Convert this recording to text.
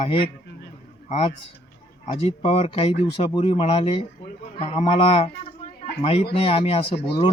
आहेत. आज अजित पवार काही दिवसापूर्वी म्हणाले का आम्हाला माहीत नाही, आम्ही असं बोललो.